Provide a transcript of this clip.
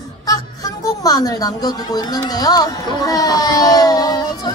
딱 한 곡만을 남겨두고 있는데요. 네.